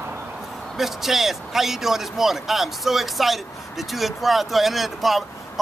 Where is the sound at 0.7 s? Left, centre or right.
Centre.